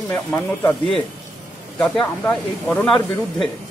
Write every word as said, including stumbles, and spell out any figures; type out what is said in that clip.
মান্যতা দিয়ে যাতে আমরা এই করোনার বিরুদ্ধে।